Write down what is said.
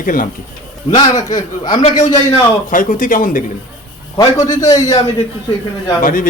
মালিকের নাম কি? না না, আমরা কেউ যাই না। ক্ষয়ক্ষতি কেমন দেখলেন? ক্ষয়ক্ষতি তো এই যে আমি দেখতেছি এখানে যা বাড়ির।